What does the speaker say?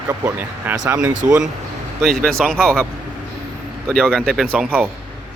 กับพวกนี้5310ตัวนี้จะเป็น2เพลาครับ ตัวเดียวกันแต่เป็น2เพลา